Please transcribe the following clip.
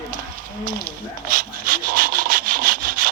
อืม และออกหมายเรียก